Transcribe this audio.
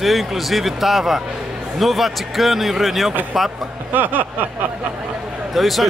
Eu, inclusive, estava no Vaticano em reunião com o Papa. Então isso.